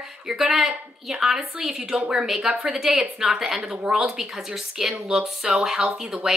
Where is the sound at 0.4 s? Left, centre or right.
Centre.